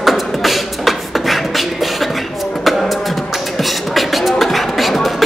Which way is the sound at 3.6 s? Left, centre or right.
Centre.